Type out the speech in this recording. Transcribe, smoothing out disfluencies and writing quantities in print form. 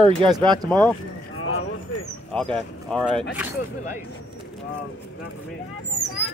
Are you guys back tomorrow? We'll see. Okay. All right. I think it was light. Not for me.